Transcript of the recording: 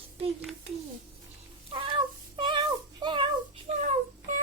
Baby.